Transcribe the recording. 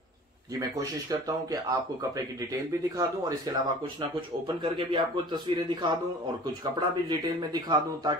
जी मैं कोशिश करता हूं कि आपको कपड़े की डिटेल भी दिखा दूं और इसके अलावा कुछ ना कुछ ओपन करके भी आपको तस्वीरें दिखा दूं और कुछ कपड़ा भी डिटेल में दिखा दूं ताकि।